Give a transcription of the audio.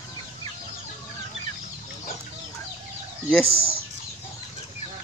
Yes.